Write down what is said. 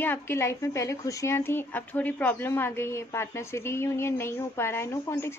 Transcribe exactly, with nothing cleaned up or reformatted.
आपकी लाइफ में पहले खुशियाँ थी, अब थोड़ी प्रॉब्लम आ गई है, पार्टनर से रीयूनियन नहीं हो पा रहा है, नो कॉन्टेक्ट।